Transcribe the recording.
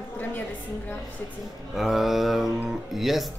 Premiery singla w sieci? Jest.